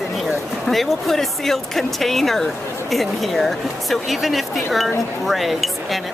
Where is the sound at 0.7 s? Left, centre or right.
Centre.